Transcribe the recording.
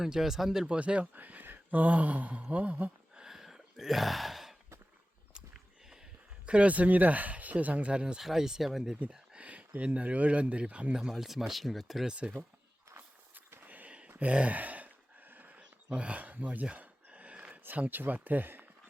저 산들 보세요. 야, 그렇습니다. 세상살이는 살아있어야만 됩니다. 옛날에 어른들이 밤낮 말씀하시는 거 들었어요. 예, 뭐죠? 상추밭에.